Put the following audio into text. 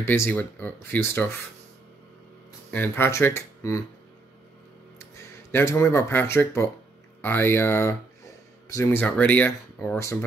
Busy with a few stuff. And Patrick, Never told me about Patrick, but I presume he's not ready yet or something.